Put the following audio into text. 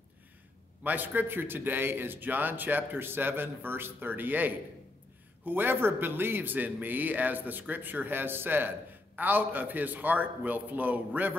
My scripture today is John chapter 7, verse 38. Whoever believes in me, as the scripture has said, out of his heart will flow rivers.